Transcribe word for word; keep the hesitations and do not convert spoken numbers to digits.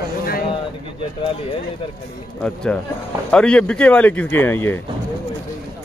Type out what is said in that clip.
हाँ, इनकी ट्राली है इधर खड़ी। अच्छा, और ये बिके वाले किसके हैं ये?